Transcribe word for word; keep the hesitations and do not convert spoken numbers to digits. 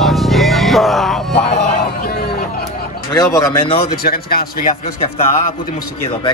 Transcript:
Ωραίο πορωμένο, δεν ξέρω αν είσαι κανένας φιλάθλος και αυτά. Ακούω τη μουσική εδώ πέρα.